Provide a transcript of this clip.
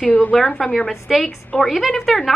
To learn from your mistakes, or even if they're not.